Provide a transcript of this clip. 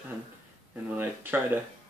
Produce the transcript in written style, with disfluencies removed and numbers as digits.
And when I try to